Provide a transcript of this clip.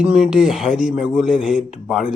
3 মিনিটে Harry ম্যাগুয়েলের head বারের।